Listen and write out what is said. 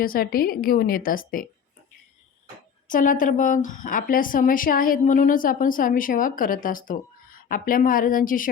साठी घेऊन येत असते. चला तर मग, आपल्या समस्या आहेत म्हणूनच आपण स्वामी सेवा करत असतो. आपल्या महाराजांची.